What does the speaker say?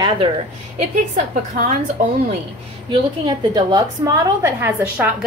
Gatherer. It picks up pecans only. You're looking at the deluxe model that has a shotgun.